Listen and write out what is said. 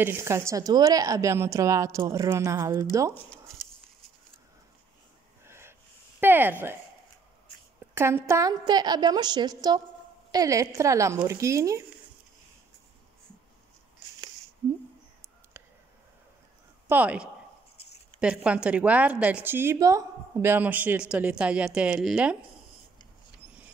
Per il calciatore abbiamo trovato Ronaldo. Per cantante abbiamo scelto Elettra Lamborghini. Poi, per quanto riguarda il cibo, abbiamo scelto le tagliatelle.